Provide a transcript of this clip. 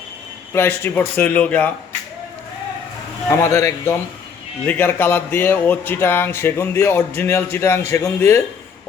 প্রাইসটি পড়ছে হইল গা আমাদের একদম লিকার কালার দিয়ে ও চিটাগং সেগুন দিয়ে, অরিজিনাল চিটাগং সেগুন দিয়ে।